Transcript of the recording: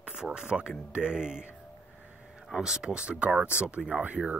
For a fucking day. I'm supposed to guard something out here.